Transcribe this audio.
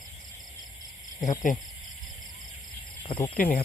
นี่ครับนี่ ปลาดุกที่นี่ครับ